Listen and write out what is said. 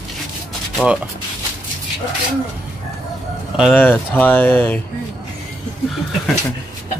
What? I know, it's high, eh?